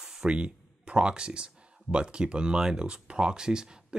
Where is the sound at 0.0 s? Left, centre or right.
Centre.